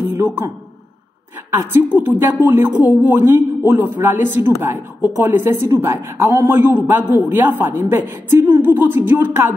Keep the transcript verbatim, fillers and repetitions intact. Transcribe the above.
Ló kàn. Àtíkù tó jẹ́ pé ó lè kó owó yín, ó lọ fìralé sí Dubai, ó kọ́ léṣẹ́ sí Dubai. Àwọn ọmọ Yorùbá gan ò rí àǹfààní ńbẹ̀. Tinubu tó ti di ó ka.